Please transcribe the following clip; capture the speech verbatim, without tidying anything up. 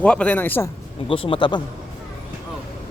Kuha pa tayo ng isa. Kung gusto matabang. Oh.